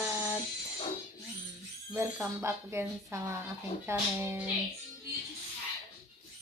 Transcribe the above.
Welcome back again sa aking channel.